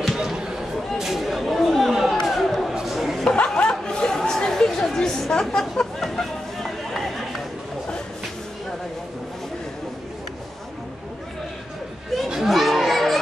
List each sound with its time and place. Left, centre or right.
0.2 s chatter: centre
2.0 s a sound: centre
2.7 s chatter: centre
3.3 s chatter: centre
12.3 s chatter: centre